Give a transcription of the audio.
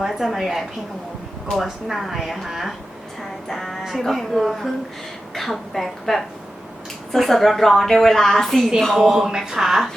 ว่าจะมา react เพลงของวง Ghost Nine อะฮะ ใช่จ้า ชื่อเพลง ก็คือ ว่า เพิ่ง comeback แบบสดๆร้อนๆในเวลา4 4โมงนะคะ